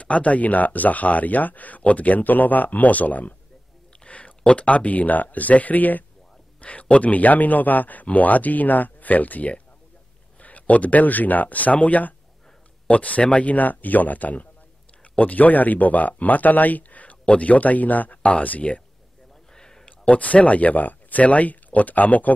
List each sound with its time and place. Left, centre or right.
0.0 s speech: left
4.0 s a sound: left
4.4 s speech: left
6.6 s speech: left
19.5 s a sound: centre
20.1 s speech: left